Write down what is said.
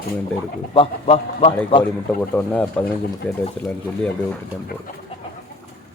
இருக்குது. வா வா வா. நாளைக்கு கோழி முட்டை போட்டோன்னே 15 முட்டையாட்ட வச்சிடலான்னு சொல்லி அப்படியே விட்டுட்டேன் ப்ரோ.